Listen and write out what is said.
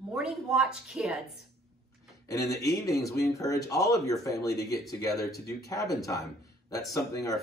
Morning Watch Kids. And in the evenings, we encourage all of your family to get together to do cabin time. That's something our